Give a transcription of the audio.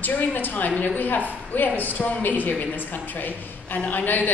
During the time, we have a strong media in this country, and I know.